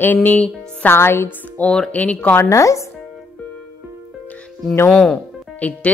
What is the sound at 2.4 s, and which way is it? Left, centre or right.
Speech, left.